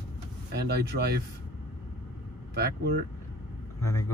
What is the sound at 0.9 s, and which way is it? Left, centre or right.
Speech, right.